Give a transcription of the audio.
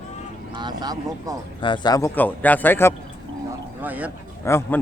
5369 5369จากไสครับ 101 เอามัน